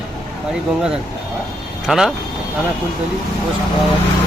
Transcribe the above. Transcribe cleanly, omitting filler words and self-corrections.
বাড়ি গঙ্গাধর। থানা? থানা কুলতলি, পোস্ট।